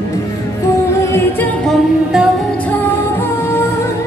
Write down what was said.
会将红豆菜。